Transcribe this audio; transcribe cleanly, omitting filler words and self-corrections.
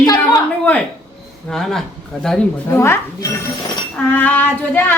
નાખવાનું નહીં હોય. ના ના, કદારી બધારી. ડોહા? આ જોજે.